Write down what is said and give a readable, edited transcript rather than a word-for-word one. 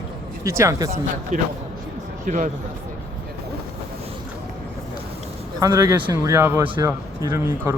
잊지 않겠습니다. 기도하도록. 하늘에 계신 우리 아버지여, 이름이 거룩.